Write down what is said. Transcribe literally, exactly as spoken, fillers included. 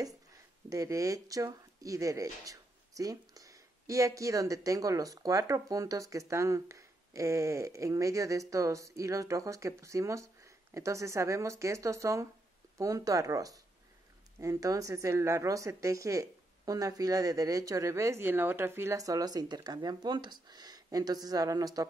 Derecho y derecho, ¿sí? Y aquí donde tengo los cuatro puntos que están eh, en medio de estos hilos rojos que pusimos, entonces sabemos que estos son punto arroz. Entonces el arroz se teje una fila de derecho revés y en la otra fila solo se intercambian puntos. Entonces ahora nos toca